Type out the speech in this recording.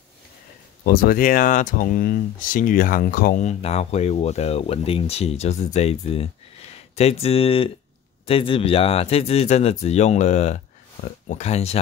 我昨天啊，从星宇航空拿回我的稳定器，就是这一只，这只真的只用了，我看一下。